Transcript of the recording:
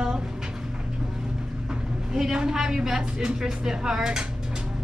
They don't have your best interest at heart.